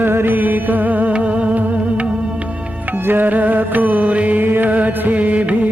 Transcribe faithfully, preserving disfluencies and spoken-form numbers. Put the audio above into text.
যারা করে আছে।